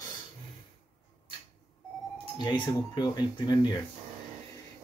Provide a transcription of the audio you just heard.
Y ahí se cumplió el primer nivel.